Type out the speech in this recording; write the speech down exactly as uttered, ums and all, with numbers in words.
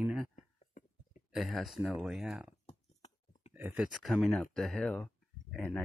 It has no way out. If it's coming up the hill and I